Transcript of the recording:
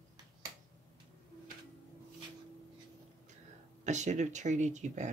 I should have treated you better.